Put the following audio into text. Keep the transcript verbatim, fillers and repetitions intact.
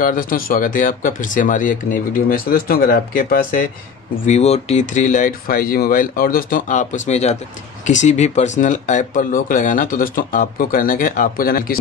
नमस्कार दोस्तों, स्वागत है आपका फिर से हमारी एक नई वीडियो में। तो दोस्तों अगर आपके पास है Vivo T three lite five G mobile और दोस्तों आप उसमें जाते किसी भी पर्सनल ऐप पर लॉक लगाना, तो दोस्तों आपको करना क्या है, आपको जाना।